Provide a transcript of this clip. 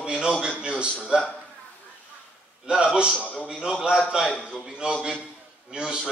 Be no good news for them. La bushra, there will be no glad tidings, there will be no good news for